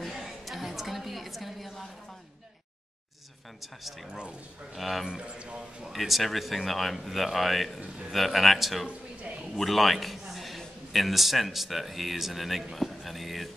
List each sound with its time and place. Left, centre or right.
0.0 s a sound: centre
3.6 s speech: centre
5.0 s a man's voice: centre
5.9 s a man's voice: centre